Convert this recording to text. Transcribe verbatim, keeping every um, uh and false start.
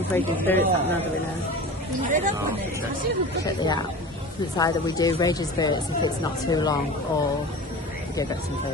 Raging Spirits up now, do we know? Check the app. It's either we do Raging Spirits if it's not too long, or we go get some food.